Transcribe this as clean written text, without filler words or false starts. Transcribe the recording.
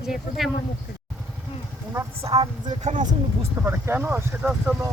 ওনার চাক যেখানে আছে উনি বুঝতে পারে। কেন সেটা হলো।